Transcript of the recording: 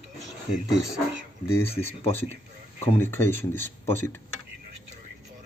This dispositive, communication dispositive.